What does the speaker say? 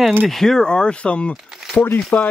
And here are some 45